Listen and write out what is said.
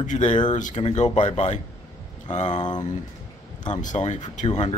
Frigidaire is going to go bye-bye. I'm selling it for $200.